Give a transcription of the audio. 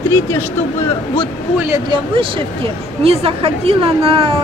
Смотрите, чтобы вот поле для вышивки не заходило на